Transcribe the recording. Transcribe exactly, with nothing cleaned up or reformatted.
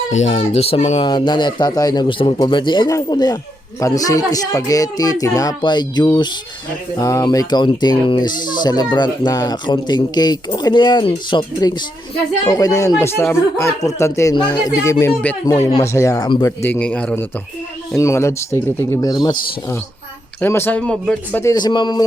Ayan, doon sa mga nanay at tatay na gusto magpa-birthday, ayan ko na yan. Pansit, spaghetti, tinapay, juice, ah, may kaunting celebrant na kaunting cake. Okay na yan, soft drinks. Okay na yan, basta ang ang importante na ibigay mo yung bet mo, yung masaya ang birthday ngayong araw na to. And mga lods, thank you, thank you very much. Ah. Ano masabi mo, birth, bati na si mama mo.